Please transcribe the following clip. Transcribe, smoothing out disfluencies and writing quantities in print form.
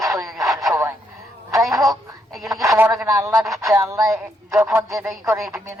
হয়ে গেছে সবাই। যাই হোক, এগুলি কিছু মনে করেন আল্লাহর ইচ্ছা, আল্লাহ যখন যেটাই করে এটি মেনে।